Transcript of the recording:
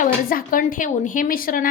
झाकण ठेवून हे मिश्रण.